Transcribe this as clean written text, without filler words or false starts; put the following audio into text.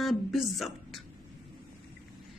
بالضبط.